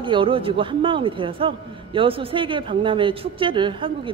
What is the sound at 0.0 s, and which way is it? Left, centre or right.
A man's voice, centre.